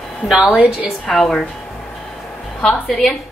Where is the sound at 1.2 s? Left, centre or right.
Centre.